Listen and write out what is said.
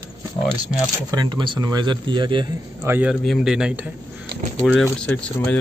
और इसमें आपको फ्रंट में सनवाइज़र दिया गया है, IRVM day night है, और driver side sun visor.